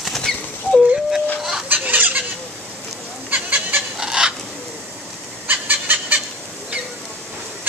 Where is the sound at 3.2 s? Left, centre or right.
Right.